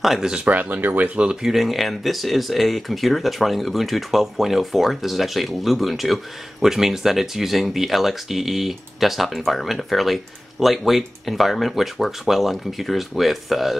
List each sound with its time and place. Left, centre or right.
0.0 s speech: centre
0.5 s speech: right
1.4 s speech: centre